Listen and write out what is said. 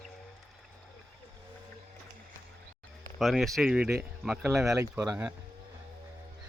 பாருங்கள், எஸ்டேட் வீடு. மக்கள்லாம் வேலைக்கு போகிறாங்க.